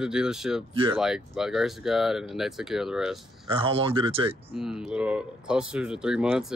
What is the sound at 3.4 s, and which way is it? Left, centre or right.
Speech, centre.